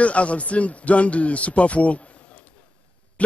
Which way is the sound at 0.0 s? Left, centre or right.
Left.